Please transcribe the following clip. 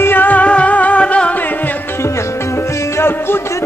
راہویں اکھیاں ایہا کجھ۔